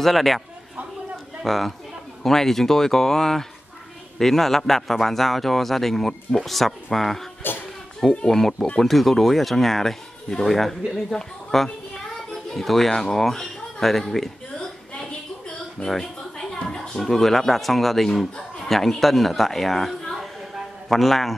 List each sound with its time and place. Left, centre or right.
0.0 s a man's voice: centre
1.4 s a man's voice: centre
8.3 s a man's voice: centre
15.0 s a sound: centre
17.0 s a man's voice: centre